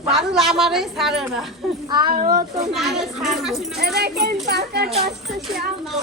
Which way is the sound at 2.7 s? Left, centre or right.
Centre.